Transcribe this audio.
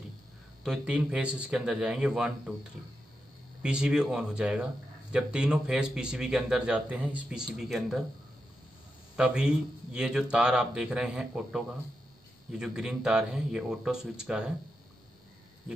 तो ये तीन फेस इसके अंदर जाएंगे, 1 2 3, पीसीबी ऑन हो जाएगा। जब तीनों फेस पीसीबी के अंदर जाते हैं, इस पीसीबी के अंदर, तभी ये जो तार आप देख रहे हैं ऑटो का, ये जो ग्रीन तार है ये ऑटो स्विच का है, ये।